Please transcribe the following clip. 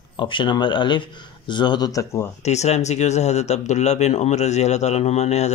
Option number अलिफ, ज़ुहद व तकवा। तीसरा MCQ है, हज़रत अब्दुल्ला बिन उमर रज़ी अल्लाह तआला अन्हुमा ने।